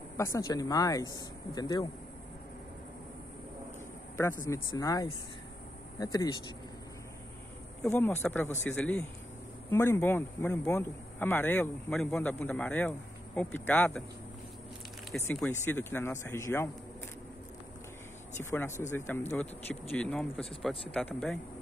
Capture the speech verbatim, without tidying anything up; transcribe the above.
Bastante animais, entendeu? Plantas medicinais. É triste. Eu vou mostrar para vocês ali um marimbondo, um marimbondo amarelo, um marimbondo da bunda amarela, ou picada, que é assim conhecido aqui na nossa região. Se for na sua aí também, outro tipo de nome, vocês podem citar também.